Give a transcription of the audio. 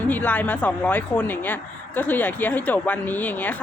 ทีไลน์มา200คนอย่างเงี้ย ก็คืออยากเคลียร์ให้จบวันนี้อย่างเงี้ยค่ะ